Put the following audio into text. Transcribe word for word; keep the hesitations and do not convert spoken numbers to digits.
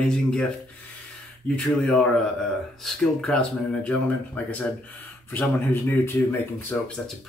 Amazing gift. You truly are a, a skilled craftsman and a gentleman. Like I said, for someone who's new to making soaps, that's a